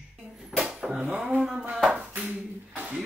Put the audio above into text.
A non amarti.